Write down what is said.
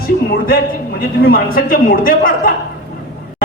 मुर्द्याची म्हणजे तुम्ही माणसांचे मुर्दे पाडता.